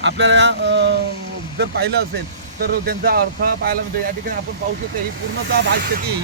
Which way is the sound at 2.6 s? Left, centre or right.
Right.